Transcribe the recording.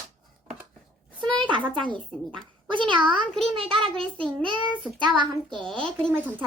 25장이 있습니다. 보시면 그림을 따라 그릴 수 있는 숫자와 함께 그림을 점차